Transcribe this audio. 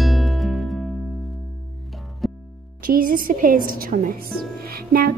Jesus appears to Thomas. Now